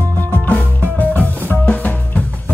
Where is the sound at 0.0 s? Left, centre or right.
Left.